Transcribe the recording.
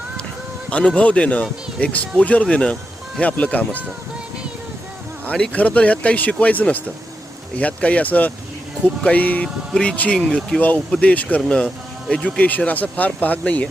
अनुभव देणं, एक्सपोजर देणं हे आपलं काम असतं. आणि खरं तर ह्यात काही शिकवायचं नसतं, ह्यात काही असं खूप काही प्रीचिंग किंवा उपदेश करणं, एज्युकेशन असं फार भाग नाही आहे.